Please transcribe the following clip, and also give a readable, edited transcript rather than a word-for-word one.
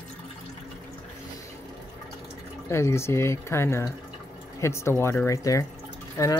As you can see, it kind of hits the water right there. And